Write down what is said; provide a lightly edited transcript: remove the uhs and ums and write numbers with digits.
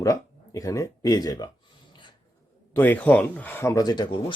তোমরা এখানে পেয়ে যাবা। তো এখন আমরা যেটা করব।